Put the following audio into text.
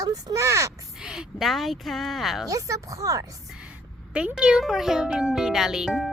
Some snacks. ได้ค่ะ Yes, of course. Thank you for helping me, darling.